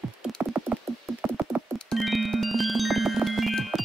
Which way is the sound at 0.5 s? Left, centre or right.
Right.